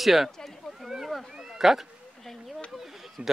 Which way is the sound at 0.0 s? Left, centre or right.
Centre.